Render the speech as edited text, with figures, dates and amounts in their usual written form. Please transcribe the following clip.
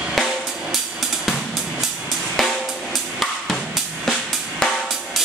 (no speech)